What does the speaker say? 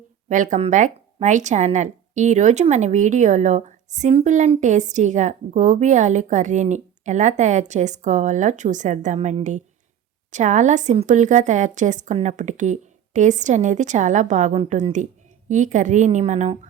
Welcome back my channel. ఈరోజు మన వీడియోలో సింపుల్ అండ్ టేస్టీగా గోబీ ఆలు కర్రీని ఎలా తయారు చేసుకోవాలో చూసేద్దామండి. చాలా సింపుల్గా తయారు చేసుకున్నప్పటికీ టేస్ట్ అనేది చాలా బాగుంటుంది. ఈ కర్రీని మనం